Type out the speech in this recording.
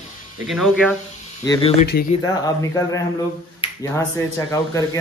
लेकिन हो गया। ये व्यू भी ठीक ही था। अब निकल रहे हैं हम लोग यहाँ से चेकआउट करके।